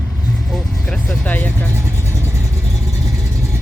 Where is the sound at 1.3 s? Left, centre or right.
Left.